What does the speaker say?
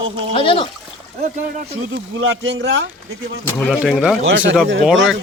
শুধু গুলা টেংরা দেখতে পাচ্ছেন। ঘোলা ট্যাংরা কিছুটা বড়।